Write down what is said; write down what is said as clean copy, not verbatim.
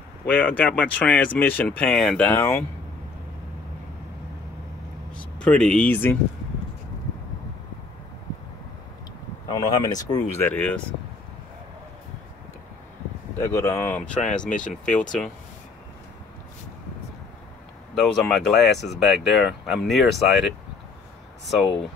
Well, I got my transmission pan down. It's pretty easy. I don't know how many screws that is. There go the transmission filter. Those are my glasses back there. I'm nearsighted, so